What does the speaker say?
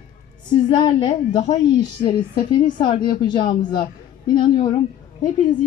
Sizlerle daha iyi işleri Seferihisar'da yapacağımıza inanıyorum. Hepinizi